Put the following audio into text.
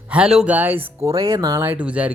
Hello guys, കുറേ നാളായിട്ട് വിചാരിക്കുന്നു.